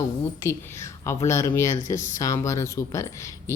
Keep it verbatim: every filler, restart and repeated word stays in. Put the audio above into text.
ஊற்றி அவ்வளோ அருமையாக இருந்துச்சு. சாம்பாரும் சூப்பர்.